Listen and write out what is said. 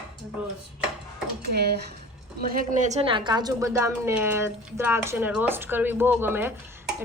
Roast. Okay, મહેકને છે ને આ કાજુ બદામ ને દ્રાક્ષ એને રોસ્ટ કરવી બહુ ગમે.